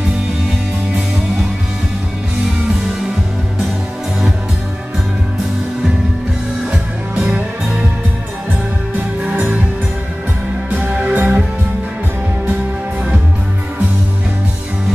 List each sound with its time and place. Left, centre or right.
10.7 s music: right